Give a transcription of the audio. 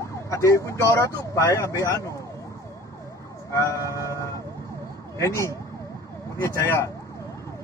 Adik Kuncoro tuh baik ambek anu. Denny Kurnia Jaya.